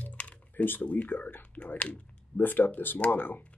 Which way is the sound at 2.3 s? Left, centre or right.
Left.